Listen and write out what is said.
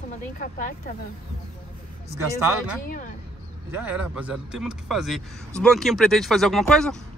Só mandei encapar que tava desgastado, né? Usadinho, é. Já era, rapaziada. Não tem muito o que fazer. Os banquinhos pretendem fazer alguma coisa?